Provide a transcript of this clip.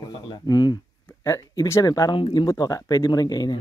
Mm. Eh, ibig sabihin, parang yung buto, pwede mo rin kainin.